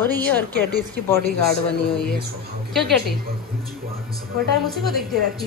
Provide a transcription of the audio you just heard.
हो रही है और कैटी इसकी बॉडी गार्ड बनी हुई है। क्यों कैटी? वो टाइम उसी को देखती रहती।